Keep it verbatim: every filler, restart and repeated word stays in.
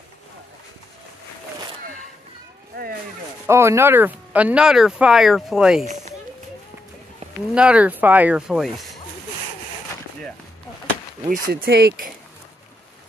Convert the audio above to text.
Hey, how you doing? Oh, another, another fireplace. Another fireplace. Yeah. We should take.